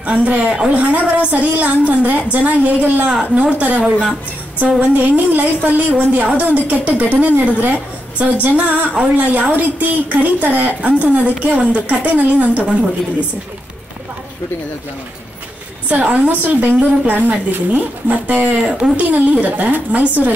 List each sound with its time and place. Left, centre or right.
0.0 s a woman's voice: right
0.7 s a woman's voice: right
3.1 s a woman's voice: right
4.8 s a woman's voice: right
15.9 s a woman's voice: right
18.6 s speech: centre
18.9 s a woman's voice: right